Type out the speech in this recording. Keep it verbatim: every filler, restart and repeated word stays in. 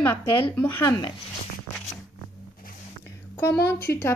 M'appelle Mohamed. Comment tu t'appelles?